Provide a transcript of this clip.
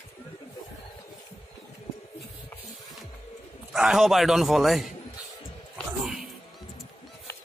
I hope I don't fall, eh?